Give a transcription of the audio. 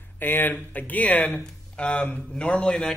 And again, normally an